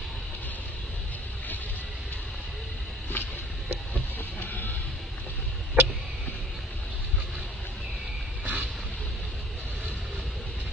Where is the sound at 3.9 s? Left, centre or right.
Left.